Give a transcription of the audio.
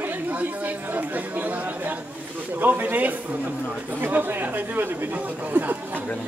Go, bilis! Hindi ba si Bilis?